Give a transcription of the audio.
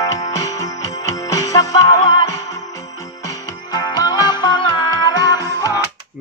Sa bawat mga pangarap ko.